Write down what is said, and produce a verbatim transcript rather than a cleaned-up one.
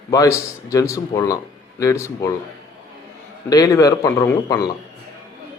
Boys ஜென்ஸும் போடலாம், லேடிஸும் போடலாம். Daily வேர் பண்ணுறவங்களும் பண்ணலாம்.